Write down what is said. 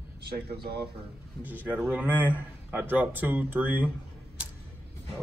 Shake those off, or you just got to reel them in. I dropped 2, 3.